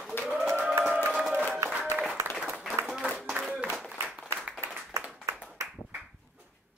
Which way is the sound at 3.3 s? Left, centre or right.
Right.